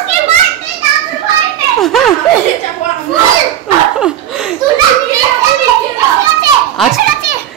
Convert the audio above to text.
আজ।